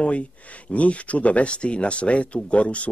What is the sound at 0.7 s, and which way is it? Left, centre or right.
Speech, left.